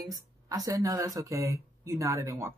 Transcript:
I said, no, that's okay. You nodded and walked.